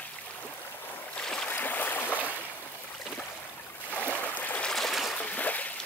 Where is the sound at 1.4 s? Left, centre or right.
Left.